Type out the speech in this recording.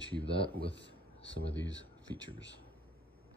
Achieve that with some of these features.